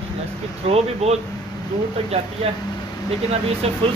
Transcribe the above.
इसकी थ्रो भी बहुत दूर तक जाती है, लेकिन अभी इसे फुल।